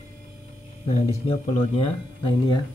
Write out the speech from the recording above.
Nah, di sini overloadnya. Nah, ini ya.